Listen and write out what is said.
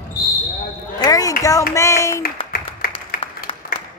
There you go, Maine.